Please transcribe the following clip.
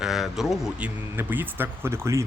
дорогу і не боїться, так ходить колійно.